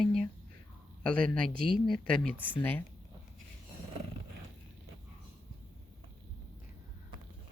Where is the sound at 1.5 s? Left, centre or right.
Right.